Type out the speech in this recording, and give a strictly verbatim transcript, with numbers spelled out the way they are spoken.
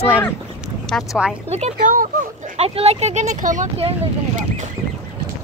Swim. That's why. Look at them. I feel like they're gonna come up here and they're gonna go.